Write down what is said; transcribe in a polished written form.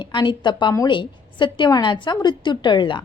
आणि तपामुळे सत्यवानाचा मृत्यू टळला.